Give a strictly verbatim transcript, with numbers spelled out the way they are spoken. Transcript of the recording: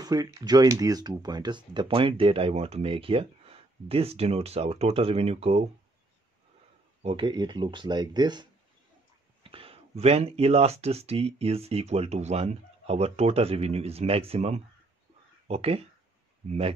If we join these two points, the point that I want to make here, this denotes our total revenue curve. Okay, it looks like this. When elasticity is equal to one, our total revenue is maximum. Okay,